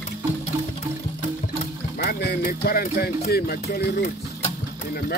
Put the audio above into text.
Man eni quarantine team Acholi Roots in America.